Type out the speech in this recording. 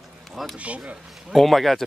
Oh, it's a bull. Oh my God, it's a